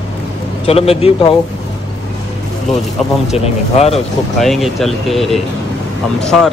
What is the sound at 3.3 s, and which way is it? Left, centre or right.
Speech, left.